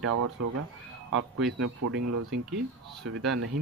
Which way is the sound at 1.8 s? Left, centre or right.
Right.